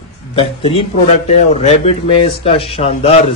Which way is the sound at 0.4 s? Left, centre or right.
Centre.